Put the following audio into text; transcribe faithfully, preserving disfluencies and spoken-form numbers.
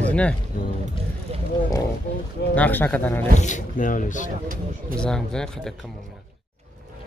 Не? Нархш накардан ҳоле? Не, ҳоле. Занг бизанед, қад якам муомила.